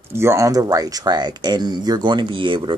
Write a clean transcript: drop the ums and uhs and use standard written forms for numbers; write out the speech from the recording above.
You're on the right track and you're going to be able to